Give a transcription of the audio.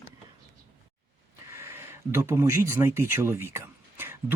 Допоможіть знайти чоловіка.